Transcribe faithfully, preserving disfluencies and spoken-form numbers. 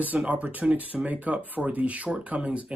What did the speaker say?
This is an opportunity to make up for the shortcomings.